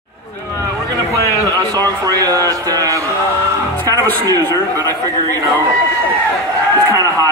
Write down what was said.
So, we're going to play a song for you that it's kind of a snoozer, but I figure, you know, it's kind of hot.